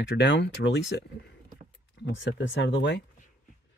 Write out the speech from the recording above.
Down to release it. We'll set this out of the way.